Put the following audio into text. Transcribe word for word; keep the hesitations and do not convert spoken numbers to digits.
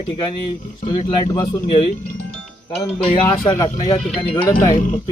ठिकाणी street light बसवून घ्यावी, कारण या अशा घटना या ठिकाणी घडत आहे. फक्त.